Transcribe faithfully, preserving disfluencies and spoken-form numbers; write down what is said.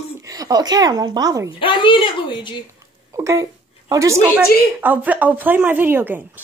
Okay, I won't bother you. And I mean it, Luigi. Okay. I'll just Luigi? go back. I'll, I'll play my video games.